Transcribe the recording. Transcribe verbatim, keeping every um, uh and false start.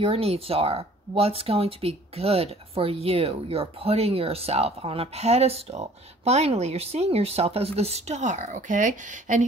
Your needs are, what's going to be good for you. You're putting yourself on a pedestal. Finally, you're seeing yourself as the star, okay? And